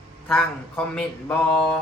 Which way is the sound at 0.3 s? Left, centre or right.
Centre.